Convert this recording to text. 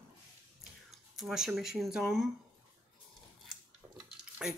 Washer machine's on.